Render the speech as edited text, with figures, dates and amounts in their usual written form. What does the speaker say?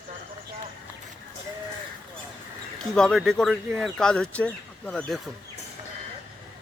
কিভাবে ডেকোরেটিংয়ের কাজ হচ্ছে আপনারা দেখুন।